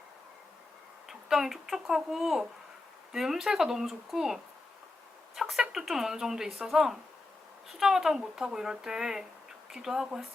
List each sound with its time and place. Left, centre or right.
1.0 s speech: centre